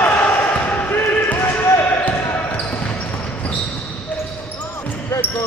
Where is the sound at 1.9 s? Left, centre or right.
Left.